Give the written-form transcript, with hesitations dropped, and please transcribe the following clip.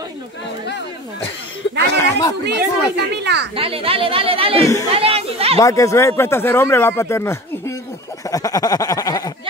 Dale, dale, subí, subí, Camila. Dale, dale, dale, dale, dale, Angie, dale. Va que cuesta ser hombre, va paterna.